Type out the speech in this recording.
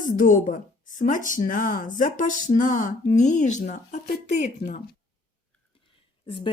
Здоба смачна, запашна, ніжна, апетитна.